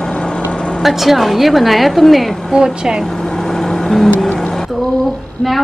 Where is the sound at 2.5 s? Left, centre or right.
Right.